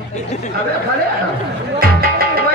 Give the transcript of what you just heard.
अबे खड़े।